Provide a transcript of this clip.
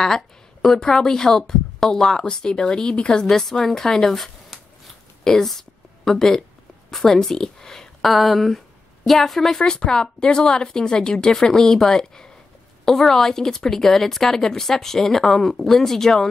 It would probably help a lot with stability because this one kind of is a bit flimsy. Yeah, for my first prop, there's a lot of things I do differently, but overall I think it's pretty good. It's got a good reception. Lindsay Jones.